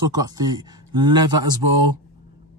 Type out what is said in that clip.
Also got the leather as well.